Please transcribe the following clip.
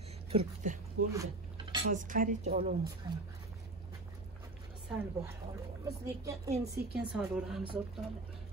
Turibdi. Bo'ldi. Hozir qaraychi, olovimiz qanaqa. Sal bor olovimiz, lekin endi sekin solaveramiz, o'rtoqlar.